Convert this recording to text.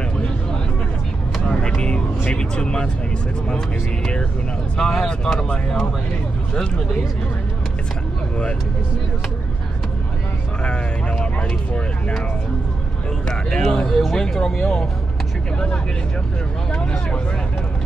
Maybe 2 months, maybe 6 months, maybe a year. Who knows? No, I had a thought in my head. I was like, hey, Judgment Day's here. It's kind of, but I know I'm ready for it now. Oh, goddamn. It wouldn't throw me off. Trick and Melo getting jumped in the wrong.